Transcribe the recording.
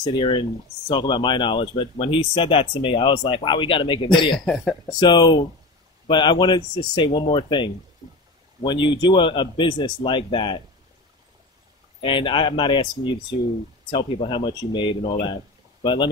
Sit here and talk about my knowledge, but when he said that to me, I was like, wow, we got to make a video. So, but I want to just say one more thing. When you do a business like that, and I'm not asking you to tell people how much you made and all that, but let me